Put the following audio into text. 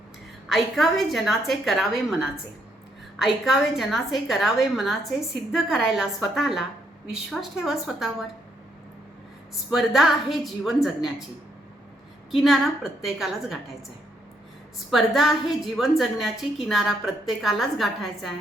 ऐकावे जनाचे, करावे मनाचे. ऐकावे जनाचे, करावे मनाचे, सिद्ध करायला स्वतःला विश्वास ठेवा स्वतःवर. स्पर्धा आहे जीवन जगण्याची, किनारा प्रत्येकालाच गाठायचा आहे. स्पर्धा आहे जीवन जगण्याची, किनारा प्रत्येकालाच गाठायचा आहे.